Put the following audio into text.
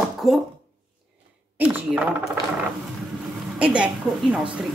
Ecco, e giro. Ed ecco i nostri